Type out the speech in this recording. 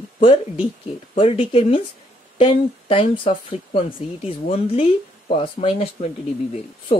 Per decade. Per decade means 10 times of frequency. It is only pass minus 20 dB value. So